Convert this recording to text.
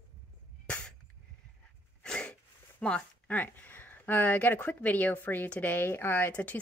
Moth. All right. I got a quick video for you today. It's a